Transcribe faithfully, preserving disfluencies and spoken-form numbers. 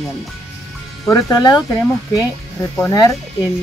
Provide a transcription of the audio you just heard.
Por otro lado, tenemos que reponer el